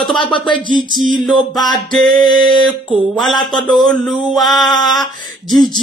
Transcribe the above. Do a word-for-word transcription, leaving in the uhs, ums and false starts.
Tó bá gbọ́ pé jíjí ló bá dé, kò wá látọ̀dọ̀ Olúwa jíjí.